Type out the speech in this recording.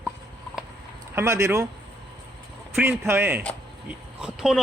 한마디로 프린터에 토너.